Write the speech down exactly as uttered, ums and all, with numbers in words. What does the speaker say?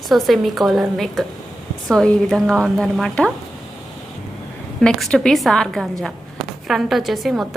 So semi collar neck. So ఈ విధంగా ఉందన్నమాట. Next piece organza. Front వచ్చేసి మొత్తం.